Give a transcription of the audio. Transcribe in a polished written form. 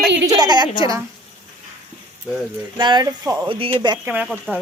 কিছু দেখা যাচ্ছে না। দাঁড়া, একটু ওদিকে ব্যাক ক্যামেরা করতে হবে।